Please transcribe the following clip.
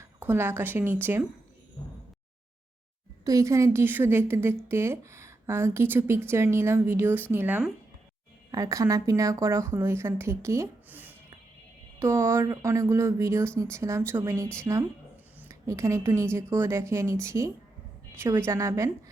খোলা আকাশের নিচে। তো এখানে দৃশ্য দেখতে দেখতে কিছু পিকচার নিলাম, ভিডিওস নিলাম, আর খানা পিনা করা হলো এখান থেকে। তো আর অনেকগুলো ভিডিওস নিচ্ছিলাম, ছবি নিচ্ছিলাম। এখানে একটু নিজেকেও দেখিয়ে নিচ্ছি, সবাই জানাবেন।